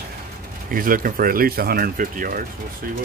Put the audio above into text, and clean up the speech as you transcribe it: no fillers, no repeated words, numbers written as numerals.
He's looking for at least 150 yards. We'll see what.